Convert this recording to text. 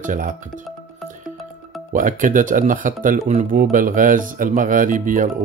العقد. وأكدت أن خط الأنبوب الغاز المغاربي.